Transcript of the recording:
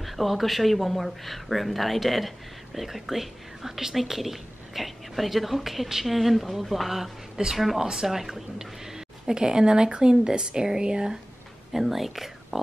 Oh, I'll go show you one more room that I did really quickly. Oh, there's my kitty. Okay, but I did the whole kitchen, blah, blah, blah. This room also I cleaned. Okay, and then I cleaned this area and like all